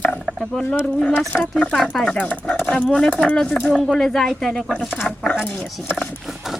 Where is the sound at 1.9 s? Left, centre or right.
Centre.